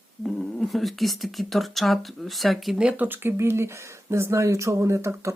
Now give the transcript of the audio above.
Якісь такі торчать всякі ниточки білі. Не знаю, чого вони так торчать.